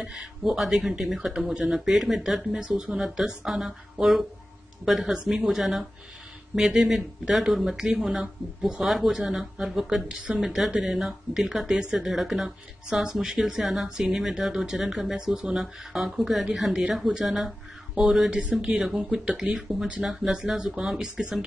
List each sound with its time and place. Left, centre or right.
0.0 s speech: centre
3.0 s speech: centre
12.4 s speech: centre
18.4 s speech: right
19.0 s speech: centre